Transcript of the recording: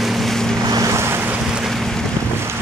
(no speech)